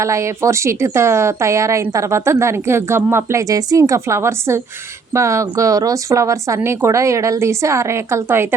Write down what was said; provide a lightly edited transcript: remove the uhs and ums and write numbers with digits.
అలా A4 sheet తయారైన తర్వాత దానికి గమ్ అప్లై చేసి ఇంకా flowers, rose flowers అన్నీ కూడా ఎడలు తీసి ఆ రేకలతో అయితే.